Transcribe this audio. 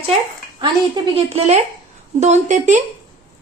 आणि इथे मी घेतलेले 2 ते 3.